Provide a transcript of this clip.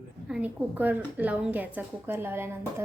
आणि कुकर लावून घ्यायचा. कुकर लावल्यानंतर.